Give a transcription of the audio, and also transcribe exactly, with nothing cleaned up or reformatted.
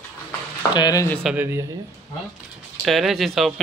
Terrace जैसा दे दिया ये। हाँ, टेरेस जैसा ओपन।